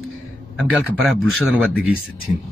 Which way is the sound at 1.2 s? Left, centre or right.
Centre.